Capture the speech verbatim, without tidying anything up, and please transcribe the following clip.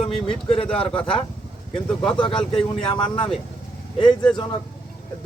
জমি মিট করে দেওয়ার কথা, কিন্তু গতকালকে উনি আমার নামে এই যে জনক।